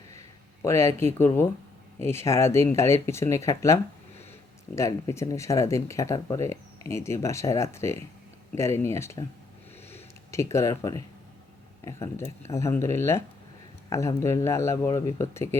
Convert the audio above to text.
পরে আর কি করব, এই সারাদিন গাড়ির পিছনে খাটলাম। গাড়ির পিছনে সারাদিন খাটার পরে এই যে বাসায় রাত্রে গাড়ি নিয়ে আসলাম ঠিক করার পরে। এখন যাক, আলহামদুলিল্লাহ, আলহামদুলিল্লাহ, আল্লাহ বড় বিপদ থেকে।